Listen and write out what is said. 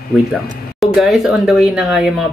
Wait lang. So guys, on the way na nga yung mga